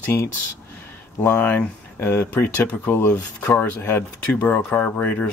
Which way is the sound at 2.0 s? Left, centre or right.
Left.